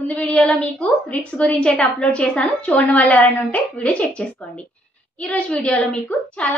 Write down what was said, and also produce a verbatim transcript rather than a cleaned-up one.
ముందు వీడియోలో మీకు రిట్స్ గురించి అయితే అప్లోడ్ చేశాను, చూడని వాళ్ళు ఎవరైనా ఉంటే వీడియో చెక్ చేసుకోండి. ఈరోజు వీడియోలో మీకు చాలా